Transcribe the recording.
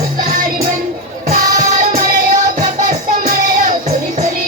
ಸಾರಿ ಬಂತು. ಕಾಲು ಮಳೆಯೋ ಕಪಟ್ಟ ಮಳೆಯೋ ಸುರಿ ಸುರಿ.